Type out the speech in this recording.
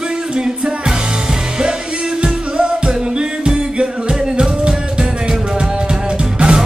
Squeeze me tight. Baby, you just love and leave me, girl, and you know that that ain't right.